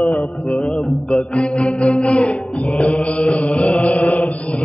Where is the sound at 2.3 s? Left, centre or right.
Left.